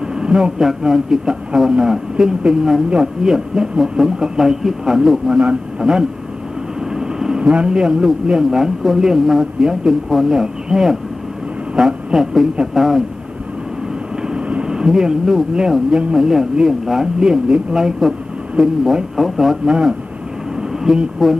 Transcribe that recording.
นอกจากงานจิตภาวนาซึ่งเป็นงานยอดเยี่ยมและเหมาะสมกับวัยที่ผ่านโลกมานานเท่านั้น งานเลี้ยงลูกเลี้ยงหลานก็เลี้ยงมาเสียจนพอแล้วแทบเป็นแทบตาย เลี้ยงลูกแล้วยังไม่แล้วเลี้ยงหลานเลี้ยงเหลนอะไรก็เป็นบ่อยเขาสอดมา จึงควร